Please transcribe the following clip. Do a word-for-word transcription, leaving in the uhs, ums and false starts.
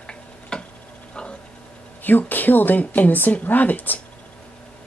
You killed an innocent rabbit.